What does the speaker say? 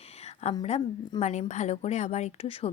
আমরা মানে ভালো করে আবার একটু।